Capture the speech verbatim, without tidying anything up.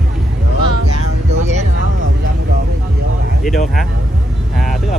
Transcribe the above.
Được, ra đưa vé nó rồi xong rồi mới vô lại. Vậy được hả? À, tức là.